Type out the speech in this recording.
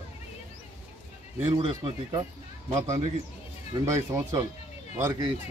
నేను కూడా వేసుకున్న టీకా మా తండ్రికి 85 సంవత్సరాలు వారికి వేయించిన.